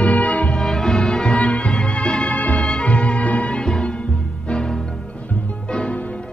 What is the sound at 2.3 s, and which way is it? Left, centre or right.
Music, left.